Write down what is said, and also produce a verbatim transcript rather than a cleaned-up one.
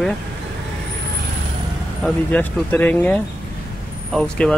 अभी जस्ट उतरेंगे और उसके बाद।